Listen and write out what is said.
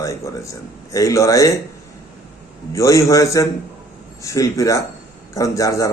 লড়াই করেছেন। এই লড়াইয়ে জয়ী হয়েছেন শিল্পীরা, কারণ যার যার।